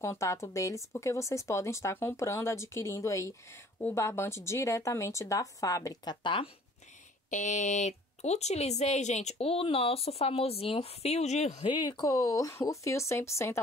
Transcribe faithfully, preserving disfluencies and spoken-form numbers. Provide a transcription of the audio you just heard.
Contato deles, porque vocês podem estar comprando, adquirindo aí o barbante diretamente da fábrica, tá? É, utilizei, gente, o nosso famosinho fio de rico, o fio cem por cento.